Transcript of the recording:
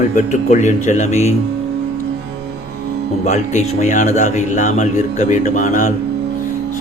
பெற்றுக்கொள் என் செல்லமே. உன் வாழ்க்கை சுமையானதாக இல்லாமல் இருக்க வேண்டுமானால்.